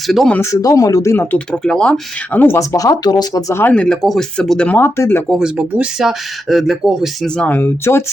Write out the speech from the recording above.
Свідомо, несвідомо, людина тут прокляла. Ну, вас багато, розклад загальний, для когось це буде мати, для когось бабуся, для когось, не знаю, тьотя.